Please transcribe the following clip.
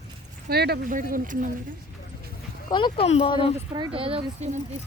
పోయేటప్పుడు బయట కొనుక్కుందాం. కొనుక్కోం పోదాం. స్ప్రైట్. ఏదో ఒక చిన్నది.